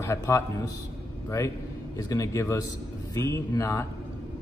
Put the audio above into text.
Hypotenuse, right, is going to give us V naught.